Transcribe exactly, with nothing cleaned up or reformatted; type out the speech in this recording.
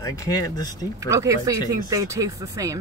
I can't distinguish. Okay, so you taste. Think they taste the same?